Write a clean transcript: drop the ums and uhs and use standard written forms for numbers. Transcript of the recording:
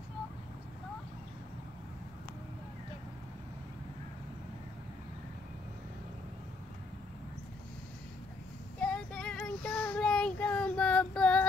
Baba.